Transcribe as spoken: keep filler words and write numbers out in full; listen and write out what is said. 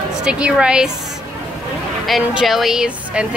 Sticky rice and jellies and